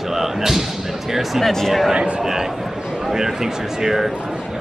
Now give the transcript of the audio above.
Chill out, and that's Medterra CBD at the end of the day. We got our tinctures here.